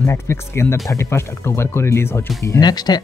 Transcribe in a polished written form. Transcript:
Netflix के अंदर 31 अक्टूबर को रिलीज हो चुकी है। नेक्स्ट है।